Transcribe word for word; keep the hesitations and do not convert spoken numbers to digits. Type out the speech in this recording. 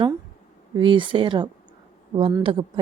వీసే రావు. వందకు.